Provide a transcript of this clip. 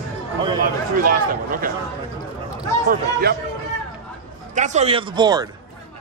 Oh, 11. So we lost that one. Okay. Perfect. Yep. That's why we have the board.